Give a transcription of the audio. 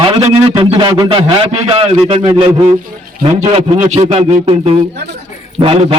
ఆ విధంగానే టెంప్ట్ కాకుండా హ్యాపీగా రిటైర్మెంట్ లైఫ్ మంచిగా పుణ్యక్షేత్రాలు తిరుగుకుంటూ వాళ్ళు.